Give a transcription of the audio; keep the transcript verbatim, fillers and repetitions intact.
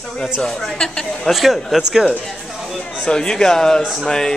That's up. That's good. That's good. So you guys made.